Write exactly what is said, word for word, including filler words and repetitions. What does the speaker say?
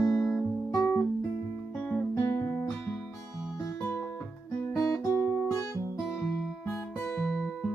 (no speech)